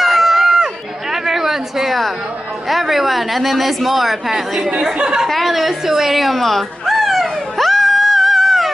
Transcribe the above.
Everyone's here. Everyone. And then there's more, apparently. Apparently we're still waiting on more.